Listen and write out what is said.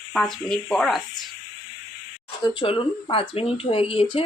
5 minute পর আসছি। তো চলুন, 5 মিনিট হয়ে গিয়েছে।